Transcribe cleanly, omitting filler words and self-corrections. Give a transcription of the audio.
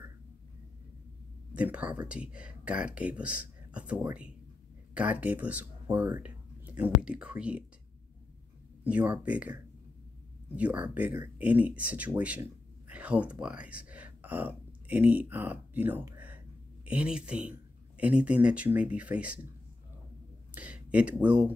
Than poverty. God gave us authority. God gave us word, and we decree it. You are bigger. You are bigger. Any situation, health-wise, anything that you may be facing, it will.